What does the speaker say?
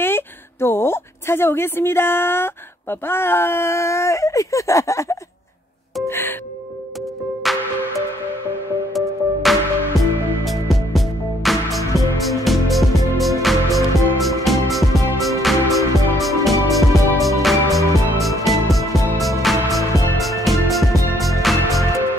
또 찾아오겠습니다. 바이바이.